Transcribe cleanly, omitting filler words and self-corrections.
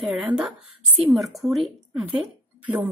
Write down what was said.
E rënda si mërkuri dhe plumbi.